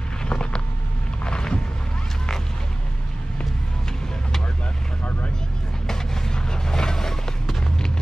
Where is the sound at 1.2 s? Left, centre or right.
Left.